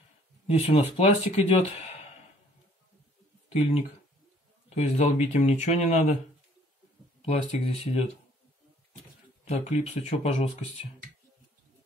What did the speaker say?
Здесь у нас пластик идет, тыльник. То есть долбить им ничего не надо. Пластик здесь идет. Так, клипсы что по жесткости?